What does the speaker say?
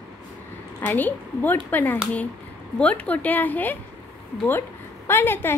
आणि बोट पण आहे. बोट कुठे आहे? बोट पाण्यात आहे.